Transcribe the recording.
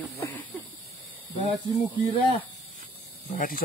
Mbah Haji Mugira. Mbah Haji.